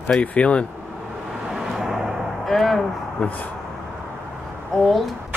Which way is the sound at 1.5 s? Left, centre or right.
Centre.